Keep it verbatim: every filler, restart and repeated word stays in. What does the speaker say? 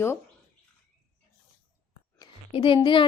ഇതെന്തിനാണ്?